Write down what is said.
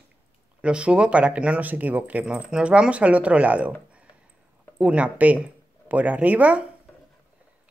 Lo subo para que no nos equivoquemos. Nos vamos al otro lado. Una P por arriba,